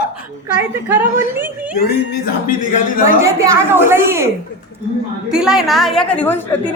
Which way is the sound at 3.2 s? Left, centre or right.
Centre.